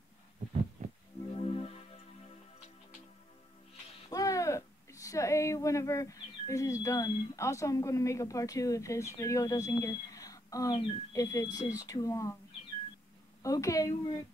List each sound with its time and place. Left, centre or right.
0.8 s music: right
1.3 s music: left
4.1 s speech: centre
13.4 s a woman's voice: centre